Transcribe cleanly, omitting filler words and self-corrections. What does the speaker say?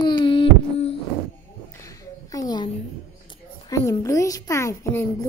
I am bluish 5 and I'm blue.